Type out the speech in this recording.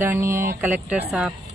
आदरणीय कलेक्टर साहब।